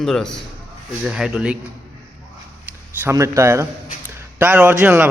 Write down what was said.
সুন্দর আছে। এই যে হাইড্রোলিক, সামনের tyre, tyre original না।